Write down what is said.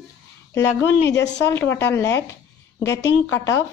Lagoon is a saltwater lake getting cut off.